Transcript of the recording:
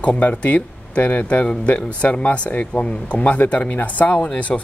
Convertir, ser más, con más determinación en esos.